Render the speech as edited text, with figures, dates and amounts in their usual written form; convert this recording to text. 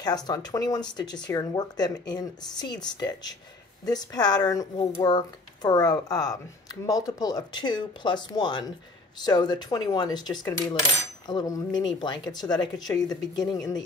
Cast on 21 stitches here and work them in seed stitch. This pattern will work for a multiple of 2 plus 1. So the 21 is just going to be a little mini blanket so that I could show you the beginning and the